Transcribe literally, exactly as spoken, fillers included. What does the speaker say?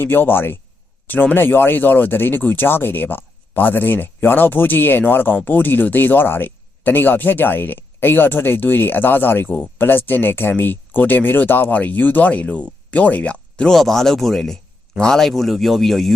ပြောပါတယ်ကျွန်တော်မနေ့ရွာလေးသွားတော့သတင်းတခုကြားခဲ့တယ်ဗျ။ဘာသတင်းလဲ။ရွာနောက်ဖိုးကြီးရဲ့နွားတကောင်ပိုးထီလို့သေသွားတာတဲ့။တနေ့ကဖြတ်ကြရဲတဲ့။အဲ့ကထွက်တဲ့သွေးတွေအသားစားတွေကိုပလတ်စတစ်နဲ့ခံပြီးကိုတင်ဖေတို့သားဖားတွေယူသွားတယ်လို့ပြောတယ်ဗျ။သူတို့ကဘာလုပ်ဖို့လဲလဲ။ငားလိုက်ဖို့လို့ပြောပြီးတော့ယူ